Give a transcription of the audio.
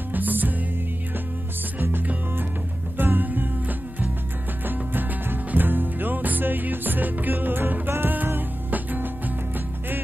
Say you said goodbye now. Don't say you said goodbye.